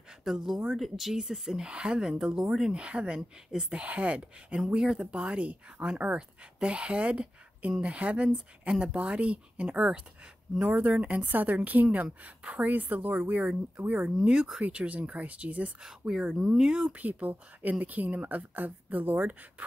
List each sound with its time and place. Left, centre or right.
0.2 s speech: centre
1.6 s speech: centre; by 13.2 s right
13.2 s speech: right
15.8 s speech: centre
16.8 s speech: right